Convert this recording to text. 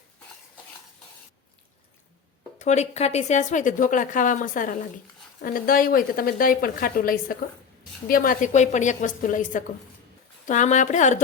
થોડીક ખાટી છાશ હોય તો ઢોકળા ખાવામાં સારા લાગે અને દહીં હોય તો તમે દહીં પણ ખાટું લઈ શકો. બેમાંથી કોઈ પણ એક વસ્તુ લઈ શકો. તો આમાં આપણે અડધો